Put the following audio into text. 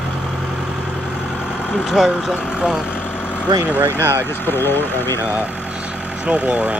New tires on the front. It's raining right now. I just put a snowblower on.